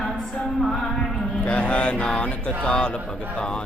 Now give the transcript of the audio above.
समाणी। कहै नानक चाल भगतां।